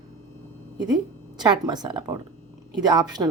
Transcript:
ఇది చాట్ మసాలా పౌడర్, ఇది ఆప్షనల్.